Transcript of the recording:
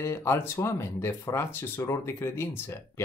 Alți oameni, de frați și surori de credință. Pe